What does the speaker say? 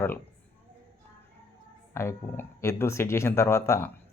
అవి ఎద్దులు సెట్ చేసిన తర్వాత.